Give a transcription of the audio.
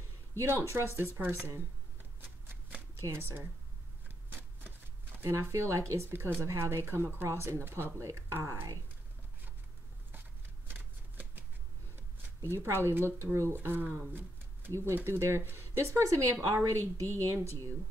You don't trust this person, Cancer. And I feel like it's because of how they come across in the public eye. You probably looked through, you went through their, this person may have already DM'd you.